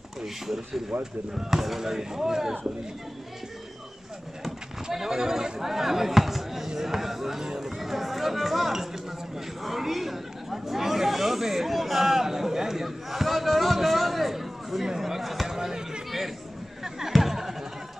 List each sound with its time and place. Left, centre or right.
0.9 s speech: right
1.3 s speech: centre
4.9 s speech: centre
16.8 s chatter: centre